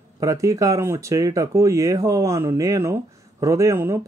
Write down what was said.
ప్రతీకారము చేయుటకు యెహోవాను నేను హృదయమును.